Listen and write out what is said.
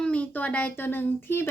มีตัวใดตัวหนึ่งที่